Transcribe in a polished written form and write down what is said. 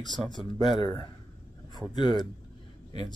Something better for good in.